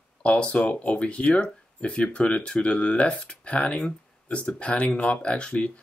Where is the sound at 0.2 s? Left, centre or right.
Left.